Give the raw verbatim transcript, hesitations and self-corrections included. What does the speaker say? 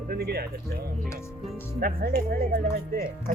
어떤 느낌인지 아셨죠? 지금 나 갈래 갈래 갈래 할 때.